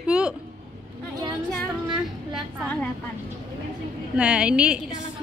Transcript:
Bu? Jam 7.30. Nah, ini.